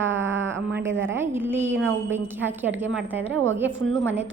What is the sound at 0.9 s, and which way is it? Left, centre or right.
Speech, right.